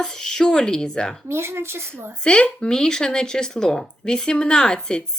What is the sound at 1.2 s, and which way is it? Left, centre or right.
Speech, right.